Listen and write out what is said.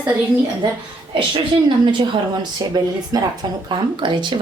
શરીરની અંદર એસ્ટ્રોજન નામનો જે હોર્મોન્સ છે, બેલેન્સમાં રાખવાનું કામ કરે છે.